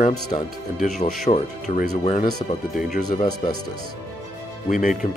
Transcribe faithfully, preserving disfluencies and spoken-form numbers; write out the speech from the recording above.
Stunt and digital short to raise awareness about the dangers of asbestos. We made